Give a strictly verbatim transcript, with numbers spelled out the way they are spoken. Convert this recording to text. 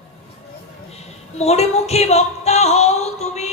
মোর মুখে বক্তা হও তুমি।